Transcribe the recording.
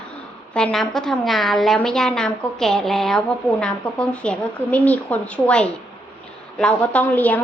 แฟนน้ำก็ทำงานแล้วแม่ย่าน้ำก็แก่แล้วพ่อปู่น้ำก็เพิ่งเสียก็คือไม่มีคนช่วย เราก็ต้องเลี้ยง